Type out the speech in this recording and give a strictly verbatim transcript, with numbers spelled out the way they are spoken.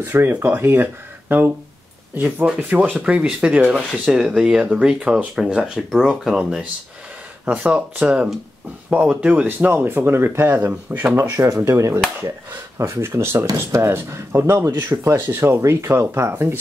Three I've got here. Now, if you watch the previous video, you'll actually see that the uh, the recoil spring is actually broken on this. And I thought um, what I would do with this, normally if I'm going to repair them, which I'm not sure if I'm doing it with this yet, or if I'm just going to sell it for spares, I would normally just replace this whole recoil part. I think it's